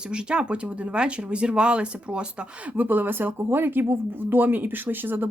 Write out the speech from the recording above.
Життя, а потім в один вечір ви зірвалися просто, випили весь алкоголь, який був в домі, і пішли ще за.